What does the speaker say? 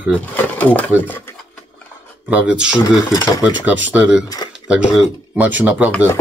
Uchwyt prawie 3 dychy, czapeczka 4. Także macie naprawdę